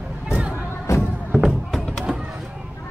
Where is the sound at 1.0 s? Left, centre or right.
Centre.